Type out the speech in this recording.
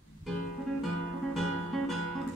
(no speech)